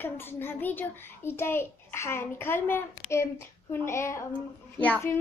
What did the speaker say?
Velkommen til den her video. I dag har jeg Nicole med. Hun er om hun.